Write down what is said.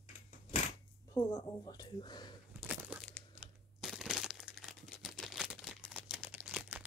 Pull that over too.